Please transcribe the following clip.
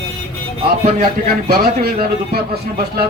आपण या ठिकाणी बराच वेळ झाला, दुपारपासून बसला.